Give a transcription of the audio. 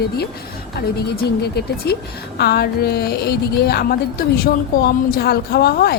দিয়ে। আর ওইদিকে ঝিঙ্গে কেটেছি। আর এইদিকে আমাদের তো ভীষণ কম ঝাল খাওয়া হয়।